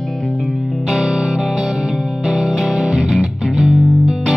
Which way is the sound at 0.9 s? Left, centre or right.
Centre.